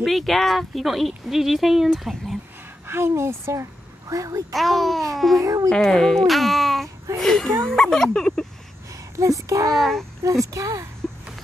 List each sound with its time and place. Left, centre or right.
0.0 s speech: centre
2.9 s a woman's voice: right
4.1 s speech: right
4.6 s speech: centre
5.4 s speech: right
5.7 s speech: centre
9.2 s speech: right
9.8 s speech: centre
10.2 s speech: right